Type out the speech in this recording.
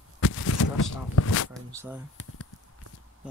Stressed out with my friends though.